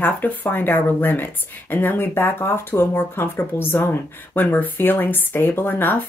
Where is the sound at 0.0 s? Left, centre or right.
Left.